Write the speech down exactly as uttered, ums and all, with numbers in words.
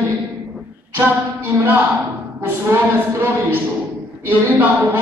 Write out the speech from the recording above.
Čak i mrak u svome skrovištu i riba u